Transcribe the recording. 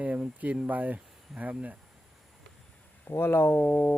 มันกินไปนะครับเนี่ย เพราะว่าเรา